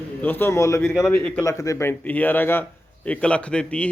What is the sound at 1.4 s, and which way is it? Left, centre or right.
Speech, left.